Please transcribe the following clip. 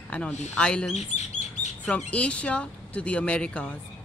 and on the islands, from Asia to the Americas.